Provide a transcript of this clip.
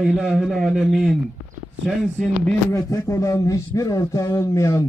İlahel alemin, sensin bir ve tek olan, hiçbir ortağı olmayan.